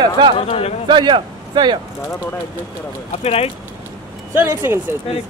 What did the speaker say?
Sir, sir, here, sir, here. दादा थोड़ा adjust करा भाई। आपके राइट। सर एक second sir, please.